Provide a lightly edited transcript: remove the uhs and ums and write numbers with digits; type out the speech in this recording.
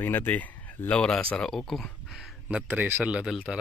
نه دی لو را سره وکړو، نه تریشر له دلته.